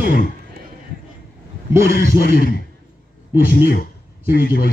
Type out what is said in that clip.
Mbole liswali elimo. Mheshimiwa, seng'encho.